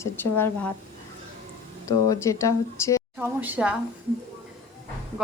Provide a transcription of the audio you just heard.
ঝোল আর ভাত। তো যেটা হচ্ছে সমস্যা।